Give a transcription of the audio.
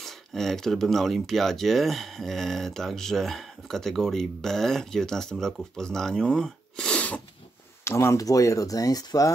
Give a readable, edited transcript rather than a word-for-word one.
który był na olimpiadzie, także w kategorii B w 19 roku w Poznaniu. No, mam dwoje rodzeństwa.